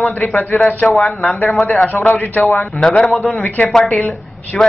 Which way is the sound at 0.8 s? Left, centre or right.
Centre.